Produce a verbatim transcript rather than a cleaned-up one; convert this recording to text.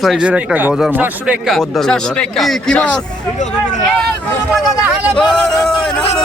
সাইজের একটা গজার মাছ, পদ্মার গজার। কি মাছ?